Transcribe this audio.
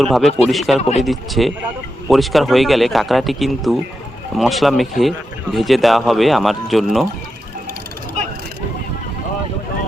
ভাবে পরিষ্কার করে দিচ্ছে। পরিষ্কার হয়ে গেলে কাঁকড়াটি কিন্তু মশলা মেখে ভেজে দেওয়া হবে আমার জন্য।